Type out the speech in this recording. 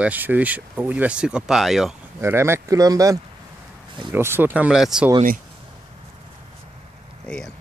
Eső is, úgy vesszük, a pálya remek különben, egy rossz szót nem lehet szólni. Ilyen.